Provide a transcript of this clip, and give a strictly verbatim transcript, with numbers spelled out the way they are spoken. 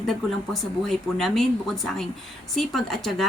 Dagdag ko lang po sa buhay po namin, bukod sa aking sipag at tiyaga.